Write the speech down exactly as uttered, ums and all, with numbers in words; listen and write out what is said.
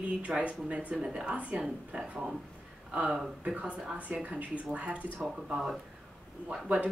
Drives momentum at the ASEAN platform, uh, because the ASEAN countries will have to talk about what, what do